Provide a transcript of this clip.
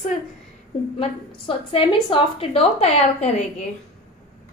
Semi soft dough तैयार करेंगे।